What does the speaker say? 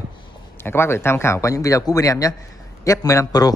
Các bác có thể tham khảo qua những video cũ bên em nhé. S15 Pro.